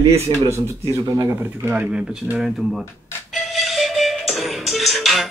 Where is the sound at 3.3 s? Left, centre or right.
Centre.